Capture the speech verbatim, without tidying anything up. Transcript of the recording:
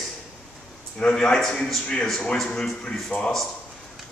You know, the I T industry has always moved pretty fast.